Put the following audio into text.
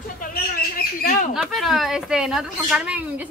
No, pero nosotros con Carmen, yo